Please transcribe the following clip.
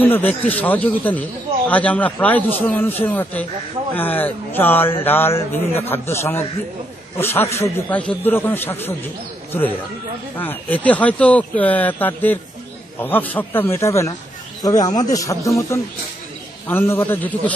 বিভিন্ন ব্যক্তির সহযোগিতা নিয়ে আজ আমরা প্রায় 200 মানুষের মধ্যে চাল, ডাল, বিভিন্ন খাদ্য সামগ্রী ও শাকসবজি, প্রায় 14 রকমের শাকসবজি তুলে দিলাম। হ্যাঁ, এতে হয়তো তাদের অভাব সবটা মেটাবে না, তবে আমাদের সাধ্য মতন আনন্দবার্তা যেটুকু।